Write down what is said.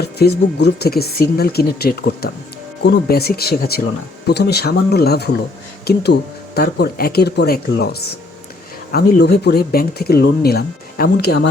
Facebook group থেকে signal কিনে trade করতাম। কোনো বেসিক শেখা ছিল না। প্রথমে সামান্য লাভ হলো, কিন্তু তারপর একের পর এক লস। আমি লোভে পড়ে ব্যাংক থেকে লোন নিলাম, এমনকি আমার।